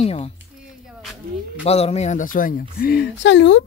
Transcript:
Niño. Sí, ya va a dormir. Va a dormir, anda sueño. Sí. Salud.